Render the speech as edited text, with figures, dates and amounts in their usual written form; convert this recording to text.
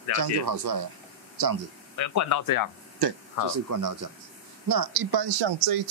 这样就跑出来了，这样子。要灌到这样。对，就是灌到这样子。那一般像这一。